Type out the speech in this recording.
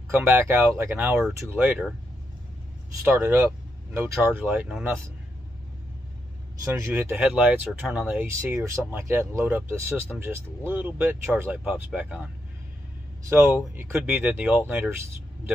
Come back out like an hour or two later, start it up, no charge light, no nothing. As soon as you hit the headlights or turn on the AC or something like that and load up the system just a little bit, charge light pops back on. So it could be that the alternator's